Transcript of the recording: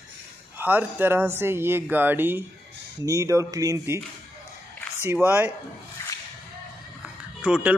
हर तरह से ये गाड़ी नीट और क्लीन थी, सिवाय टोटल।